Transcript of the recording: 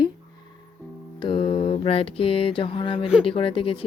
তো ব্রাইডকে যখন আমি রেডি করাতে গেছি।